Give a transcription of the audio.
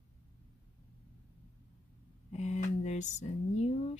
And there's a new